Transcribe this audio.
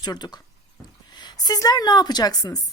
Oluşturduk. Sizler ne yapacaksınız?